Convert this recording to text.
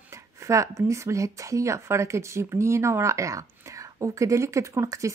فبالنسبه لهاد التحلية فراه كتجي بنينه ورائعة، وكذلك كتكون.